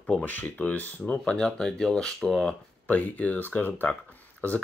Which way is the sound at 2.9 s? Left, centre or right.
Left.